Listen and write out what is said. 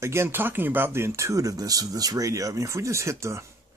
Again, talking about the intuitiveness of this radio, I mean, if we just hit the